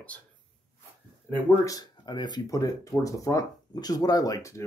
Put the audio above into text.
And it works, and if you put it towards the front, which is what I like to do.